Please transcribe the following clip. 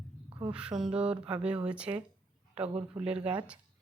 খুব সুন্দরভাবে হয়েছে টগর ফুলের গাছ।